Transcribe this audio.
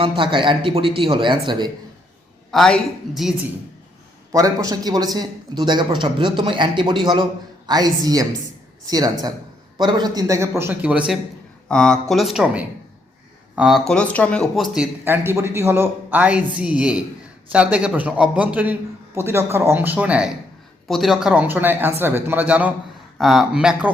থাকা অ্যান্টিবডিটি হলো, অ্যান্সার হবে আইজিজি। পরের প্রশ্ন কি বলেছে? দু দাগের প্রশ্ন, বৃহত্তম অ্যান্টিবডি হলো আইজিএমস, সির আনসার। পরের প্রশ্ন, তিন দাগের প্রশ্ন কি বলেছে? কোলোস্ট্রমে উপস্থিত অ্যান্টিবডিটি হলো আইজিএ। চার দাগের প্রশ্ন, অভ্যন্তরীণ প্রতিরক্ষার অংশ নেয়, অ্যান্সার হবে তোমরা জানো।